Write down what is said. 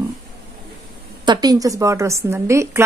30 inches border వస్తుందండి.